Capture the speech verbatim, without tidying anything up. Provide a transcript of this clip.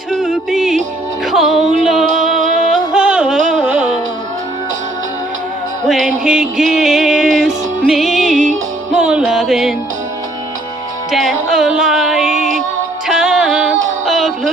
To be called love when he gives me more loving than a lifetime of love.